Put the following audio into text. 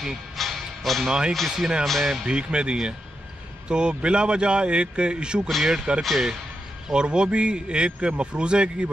की और ना ही किसी ने हमें भीख में दी हैं। तो बिला वजह एक इशू क्रिएट करके और वो भी एक मफरूज़े की।